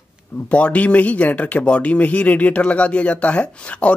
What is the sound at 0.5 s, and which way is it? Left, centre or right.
Speech, left.